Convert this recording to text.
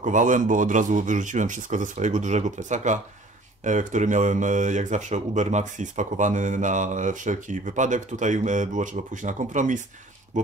Pakowałem, bo od razu wyrzuciłem wszystko ze swojego dużego plecaka, który miałem jak zawsze Uber Maxi spakowany na wszelki wypadek. Tutaj było trzeba pójść na kompromis, bo